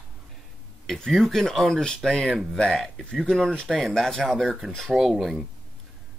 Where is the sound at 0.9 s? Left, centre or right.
Centre.